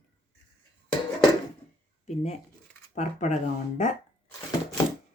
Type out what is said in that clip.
പിന്നെ പർപ്പടകമുണ്ട്.